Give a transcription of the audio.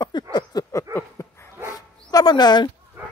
Come on, man.